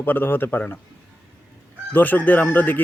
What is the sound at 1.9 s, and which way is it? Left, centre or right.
Speech, left.